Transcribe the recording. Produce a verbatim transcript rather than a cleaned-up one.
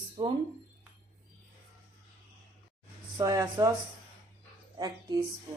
Spoon, soya sauce এক spoon.